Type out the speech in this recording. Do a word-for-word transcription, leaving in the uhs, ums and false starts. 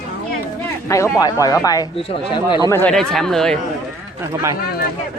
ให้เขาปล่อยปล่อยเขาไป ดูฉลองแชมป์เลย เขาไม่เคยได้แชมป์เลยให้เขาไป